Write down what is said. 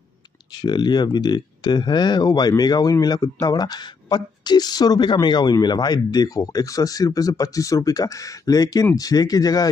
चलिए अभी देखते हैं। ओ भाई मेगा विन मिला कितना बड़ा, 2500 रुपये का मेगा विन मिला भाई। देखो 180 रुपये से 2500 रुपये का, लेकिन 6 की जगह।